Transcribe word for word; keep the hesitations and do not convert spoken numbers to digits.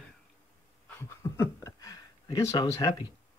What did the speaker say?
I guess I was happy.